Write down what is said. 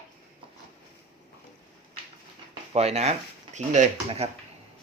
ปล่อยน้ำทิ้งเลยนะครับ